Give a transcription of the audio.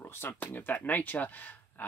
Or something of that nature.